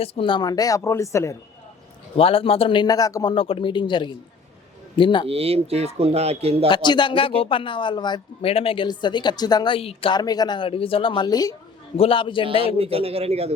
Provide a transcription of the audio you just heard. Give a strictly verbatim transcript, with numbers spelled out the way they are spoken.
చేసుకుందామంటే approval ఇస్తలేరు. వాళ్ళది మాత్రం నిన్న కాక మొన్న ఒకటి మీటింగ్ జరిగింది నిన్న. ఏం చేసుకున్నా కింద ఖచ్చితంగా గోపన్న వాళ్ళ వైపు మేడమే గెలుస్తుంది. ఖచ్చితంగా ఈ కార్మిక నగర్ డివిజన్లో మళ్ళీ గులాబీ జెండా ఎగురుతుంది. నగరని కాదు.